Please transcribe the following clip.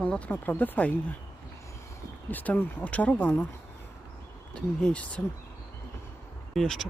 Wygląda to naprawdę fajnie. Jestem oczarowana tym miejscem. Jeszcze.